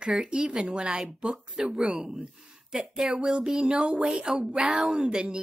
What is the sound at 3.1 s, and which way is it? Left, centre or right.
A woman's voice, right.